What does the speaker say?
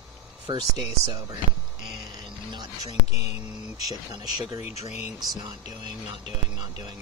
First day sober and not drinking shit ton of sugary drinks, not doing, not doing, not doing.